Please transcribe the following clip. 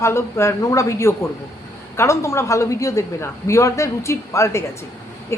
ভালো নোংরা ভিডিও করব, কারণ তোমরা ভালো ভিডিও দেখবে না, ভিউয়ারদের রুচি পাল্টে গেছে।